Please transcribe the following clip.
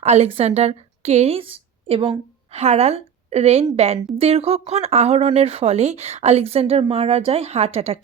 Alexander caries এবং হারাল রেইনব্যান্ড। দীর্ঘক্ষণ আহরণের ফলে আলেকজান্ডার মারা যায় হার্ট অ্যাটাকে।